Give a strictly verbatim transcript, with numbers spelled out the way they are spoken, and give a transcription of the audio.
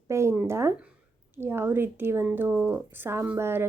ಸಿಪ್ಪೆಯಿಂದ ಯಾವ ರೀತಿ ಒಂದು ಸಾಂಬಾರು.